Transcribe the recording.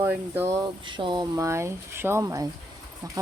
Corn dog, siomai, siomai.